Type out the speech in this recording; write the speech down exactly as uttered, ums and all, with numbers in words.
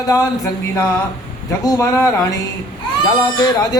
દાન સંગીના જગુબાના રાણી. ઝાલા તે રાજે.